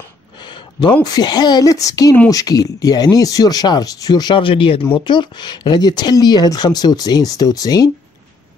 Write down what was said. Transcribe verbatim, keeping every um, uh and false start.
Donc في حالة كاين مشكل، يعني surcharge surcharge ليا هاد الموتور، غادي تحل ليا هاد خمسة وتسعين ستة وتسعين.